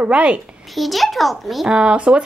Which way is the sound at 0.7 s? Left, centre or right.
Centre.